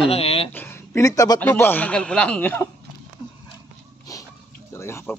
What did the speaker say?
Pinigtabat mo ba? Tanggal ko lang. Talaga pa.